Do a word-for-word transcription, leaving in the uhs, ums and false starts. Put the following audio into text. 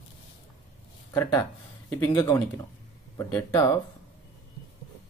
கரெக்டாக? இப்போ இங்கே கவனிக்கணும். இப்போ det of.